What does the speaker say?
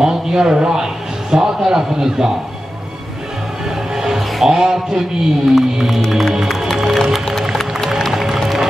On your right, sağ tarafınızda Artemis.